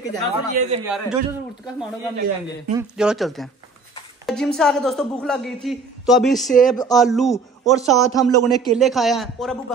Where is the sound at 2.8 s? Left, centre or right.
Centre.